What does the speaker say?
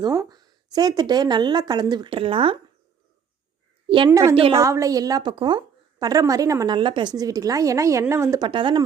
சேர்த்துட்டு நல்லா கலந்து விட்டுறலாம். எண்ணெய் வந்து மாவில் எல்லா பக்கம் படுற மாதிரி நம்ம நல்லா பிசைஞ்சு விட்டுக்கலாம். ஏன்னா எண்ணெய் வந்து பட்டால் தான்.